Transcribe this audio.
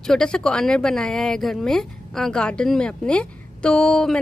छोटा सा कॉर्नर बनाया है घर में, गार्डन में अपने। तो।